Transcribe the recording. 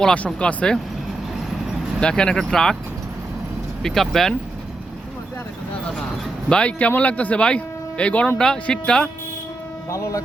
আশঙ্কা আছে। দেখেন একটা truck, pick up van. ভাই কেমন লাগতেছে ভাই এই গরমটা, শীতটা? ভালো।